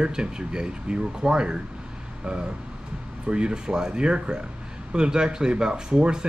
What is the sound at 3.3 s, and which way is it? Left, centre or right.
Speech, right.